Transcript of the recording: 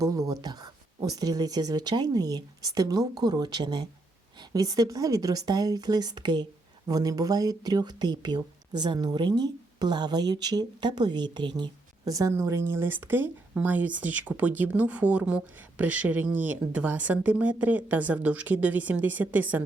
Болотах. У стрілиці звичайної стебло вкорочене. Від стебла відростають листки. Вони бувають трьох типів: занурені, плаваючі та повітряні. Занурені листки мають стрічкоподібну форму при ширині 2 см та завдовжки до 80 см.